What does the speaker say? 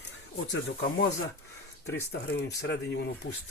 Оце до КАМАЗа 300 гривень, всередині воно пусте.